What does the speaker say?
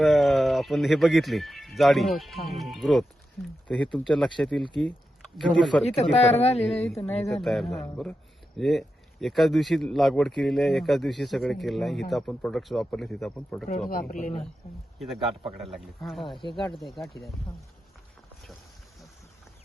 आपण हे बघितली जाडी, ग्रोथ, तर हे तुमच्या लक्षात येईल की किती फरक, किती इथं तयार फरक झालेलं आहे, इथं नाही झालं. इथं तयार झालं, बरोबर. म्हणजे एकाच दिवशी लागवड केलेली आहे, एकाच दिवशी सगळे केलेलं आहे. इथं आपण प्रोडक्ट्स वापरले, तिथं आपण प्रोडक्ट वापरले. वापरले नाही. इथं गाठ पकडायला लागली. हा, हे गाठ दे, गाठी द्या.